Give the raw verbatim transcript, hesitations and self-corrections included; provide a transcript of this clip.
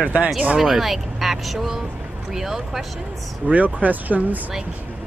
Thanks. All Do you have any right. like actual real questions? Real questions? Like.